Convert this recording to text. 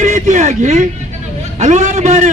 ರೀತಿಯಾಗಿ ಹಲವಾರು ಬಾರಿ.